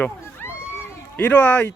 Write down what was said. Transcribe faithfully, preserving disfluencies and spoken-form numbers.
이리 와.